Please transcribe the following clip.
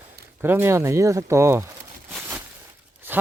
그러면 이 녀석도.